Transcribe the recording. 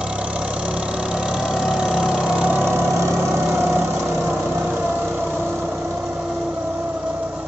(no speech)